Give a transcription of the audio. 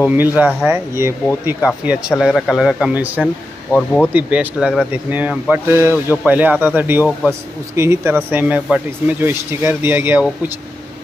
मिल रहा है। ये बहुत ही काफ़ी अच्छा लग रहा है कलर का कॉम्बिनेशन और बहुत ही बेस्ट लग रहा है देखने में। बट जो पहले आता था डियो बस उसके ही तरह सेम है, बट इसमें जो स्टिकर दिया गया वो कुछ।